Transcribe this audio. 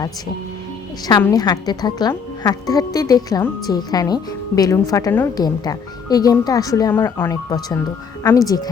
আছে। সামনে হাঁটতে থাকলাম, হাঁটতে হাঁটতেই দেখলাম যে এখানে বেলুন ফাটানোর গেমটা। এই গেমটা আসলে আমার অনেক পছন্দ। আমি যেখানে